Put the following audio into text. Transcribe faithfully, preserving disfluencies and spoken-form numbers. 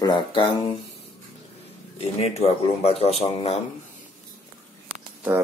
Belakang ini dua puluh empat nol enam.